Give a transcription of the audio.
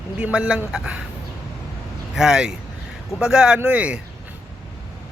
Hindi man lang, hay. Kumbaga ano eh.